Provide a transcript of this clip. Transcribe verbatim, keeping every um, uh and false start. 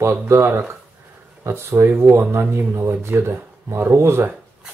Подарок от своего анонимного Деда Мороза.